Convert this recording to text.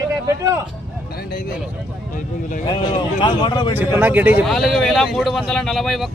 చెప్పు నాకు గట్టిగా చెప్పు. 4341.